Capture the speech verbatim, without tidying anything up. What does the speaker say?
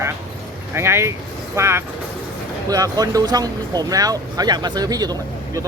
ยังไงฝาก เผื่อคนดูช่องผมแล้ว เขาอยากมาซื้อพี่อยู่ตรงอยู่ตรง